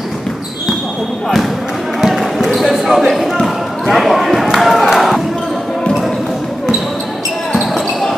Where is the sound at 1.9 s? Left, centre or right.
Centre.